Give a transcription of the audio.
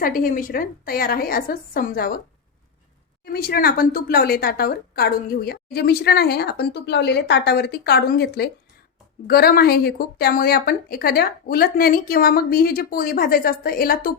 साठी हे मिश्रण तयार आहे असं समजावं. हे मिश्रण आपण तूप लावले ताटावर काढून घेऊया. जे मिश्रण आहे आपण तूप लावलेले ताटावरती काढून घेतले. गरम आहे हे खूप, त्यामुळे आपण एखाद्या उलटण्याने किंवा मग मी हे जे पोळी भाजायचं असतं याला तूप.